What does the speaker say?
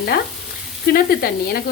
கிணத்து தண்ணி. எனக்கு.